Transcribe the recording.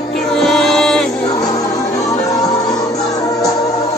Again.